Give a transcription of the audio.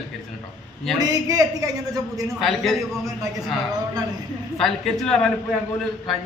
കേട്ടോ. കുടിക്ക് എത്തിക്കഴിഞ്ഞാ വെച്ചാൽ പുതിയ നല്ല വിഭവങ്ങൾ ഉണ്ടാക്കിയ അതുകൊണ്ടാണ്. സൽക്കരിച്ചു പറഞ്ഞാൽ ഇപ്പൊ ഞങ്ങൾക്ക് കഴിഞ്ഞ.